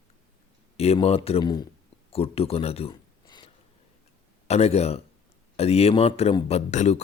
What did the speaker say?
ఏమాత్రము కొట్టుకొనదు. అనగా అది ఏమాత్రం బద్దలు.